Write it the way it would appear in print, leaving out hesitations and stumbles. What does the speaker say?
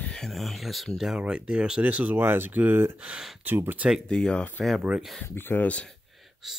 And I got some Dow right there. So this is why it's good to protect the fabric, because